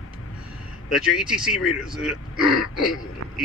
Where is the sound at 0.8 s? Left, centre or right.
Centre.